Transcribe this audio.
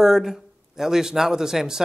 At least not with the same